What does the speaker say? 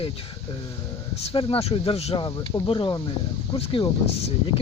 Сфер нашої держави, оборони в Курській області, які